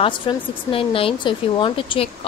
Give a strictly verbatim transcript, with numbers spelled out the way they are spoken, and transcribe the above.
Starts from six nine nine. So if you want to check.